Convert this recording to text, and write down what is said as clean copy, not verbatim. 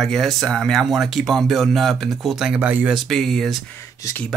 I guess. I mean, I want to keep on building up, and the cool thing about USB is just keep